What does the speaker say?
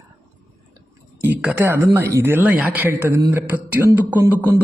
ಈ ಕತೆ ಅದನ್ನು ಇದೆಲ್ಲ ಯಾಕೆ ಹೇಳ್ತಾ ಇದ್ದೀನಿ ಅಂದರೆ, ಪ್ರತಿಯೊಂದಕ್ಕೊಂದಕ್ಕೊಂದು.